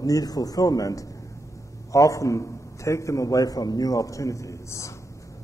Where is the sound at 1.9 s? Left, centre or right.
Left.